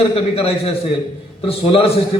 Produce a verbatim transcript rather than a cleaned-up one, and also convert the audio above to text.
जर कमी करायची असेल तर सोलार सिस्टीम.